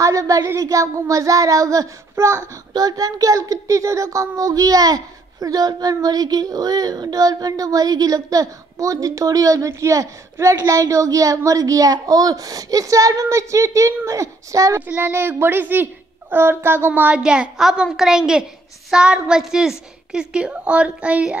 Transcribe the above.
आप लोग बैठे देखिए, आपको मज़ा आ रहा होगा। डॉल्फिन की हेल्थ कितनी ज़्यादा कम हो गई है। डॉल्फिन मरेगी, डॉल्फिन तो मरेगी लगता है, बहुत ही थोड़ी और बची है। रेड लाइट हो गया है, मर गया है। और इस साल में बची 3 साल चलाने एक बड़ी सी और का को मार दिया है। अब हम करेंगे शार्क वर्सेस किसकी और